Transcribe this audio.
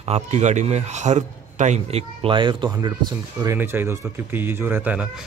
आपकी गाड़ी में हर टाइम एक प्लायर तो 100% रहने चाहिए दोस्तों, क्योंकि ये जो रहता है ना,